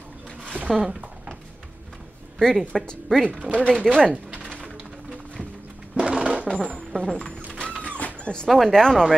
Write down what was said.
Rudy, what are they doing? They're slowing down already.